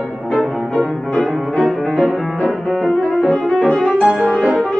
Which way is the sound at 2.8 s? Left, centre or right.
Centre.